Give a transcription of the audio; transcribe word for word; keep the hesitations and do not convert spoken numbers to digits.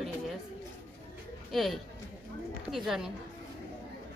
গেছে। এই কি জানি।